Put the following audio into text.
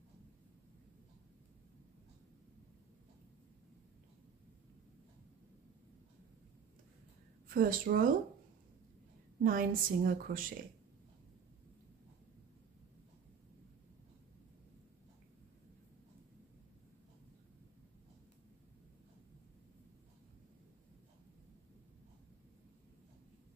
First row, 9 single crochet.